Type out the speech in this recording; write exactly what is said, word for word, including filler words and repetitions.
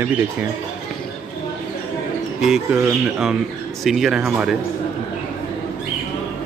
भी देखे हैं। एक सीनियर हैं हमारे।